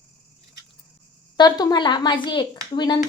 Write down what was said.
तर तुम्हाला माझी एक विनंती.